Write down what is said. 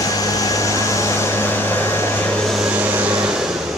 (no speech)